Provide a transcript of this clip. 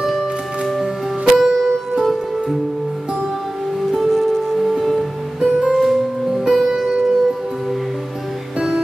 (no speech)